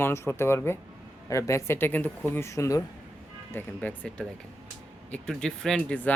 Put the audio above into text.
মানুষ পরতে পারবে। আর ব্যাক সাইডটা কিন্তু খুবই সুন্দর, দেখেন ব্যাক সাইডটা দেখেন, একটু ডিফারেন্ট ডিজাইন।